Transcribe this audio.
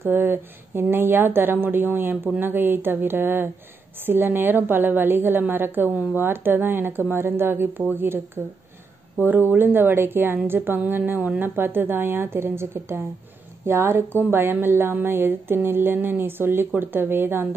என்னய்யா தர முடியும் என் புன்னகையை தவிர? சில நேரம் பல வலிகளை மறக்க உன் வார்த்தை தான் எனக்கு மருந்தாகி போகிருக்கு. ஒரு உளுந்த வடைக்கு 5 பங்குன்னு உன்னை பார்த்து தான்யா தெரிஞ்சுக்கிட்டேன். யாருக்கும் பயமில்லாம எதிர்த்து நில்லுன்னு நீ சொல்லி கொடுத்த வேதாந்தம்.